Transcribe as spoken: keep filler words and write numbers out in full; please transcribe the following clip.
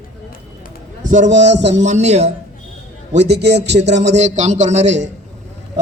सर्व सन्माननीय वैद्यकीय क्षेत्रामध्ये काम करणारे.